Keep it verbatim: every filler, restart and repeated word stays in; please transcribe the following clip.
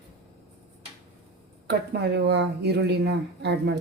Cut ಮಾಡಿರುವ ಈರುಳ್ಳಿನ add ಮಾಡ್ತೀನಿ.